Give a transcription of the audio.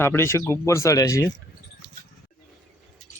આપણે છે ઉપર ચડ્યા છીએ.